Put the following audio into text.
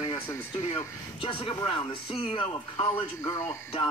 Us in the studio, Jessica Brown, the CEO of CollegeGirl.